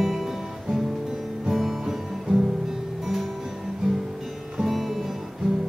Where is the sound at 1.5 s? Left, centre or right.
Centre.